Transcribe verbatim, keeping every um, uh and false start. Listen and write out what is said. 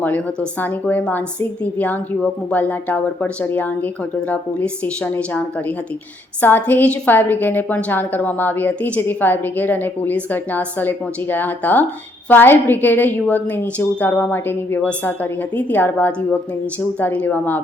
મળ્યો હતો. સ્થાનિકોએ માનસિક દિવ્યાંગ યુવક મોબાઈલના ટાવર પર ચડ્યા અંગે ખટોદરા પોલીસ સ્ટેશને જાણ કરી હતી. સાથે જ ફાયર બ્રિગેડને પણ જાણ કરવામાં આવી હતી, જેથી ફાયર બ્રિગેડ અને પોલીસ ઘટના સ્થળે પહોંચી ગયા હતા. ફાયર બ્રિગેડે યુવકને નીચે ઉતારવા માટેની વ્યવસ્થા કરી હતી. ત્યારબાદ યુવકને નીચે ઉતારી લેવામાં આવ્યો.